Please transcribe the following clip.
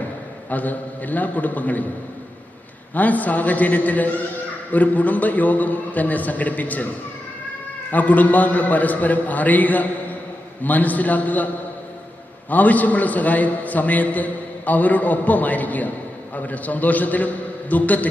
അത് എല്ലാ കുടുംബങ്ങളിലും. ആ സാഹചര്യത്തിൽ ഒരു കുടുംബ യോഗം തന്നെ സംഘടിപ്പിച്ച് ആ കുടുംബാംഗങ്ങൾ പരസ്പരം അറിയുക, മനസ്സിലാക്കുക, ആവശ്യമുള്ള സഹായ സമയത്ത് അവരോടൊപ്പമായിരിക്കുക, അവരുടെ സന്തോഷത്തിലും ദുഃഖത്തിലും.